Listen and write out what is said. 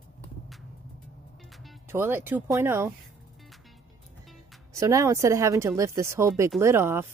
Toilet 2.0. So now instead of having to lift this whole big lid off,